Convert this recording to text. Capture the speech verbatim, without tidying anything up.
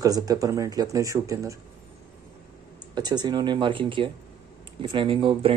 कर सकते हैं परमानेंटली अपने शू के अंदर। अच्छे से इन्होंने मार्किंग किया है। ये फ्लेमिंगो ब्रांड।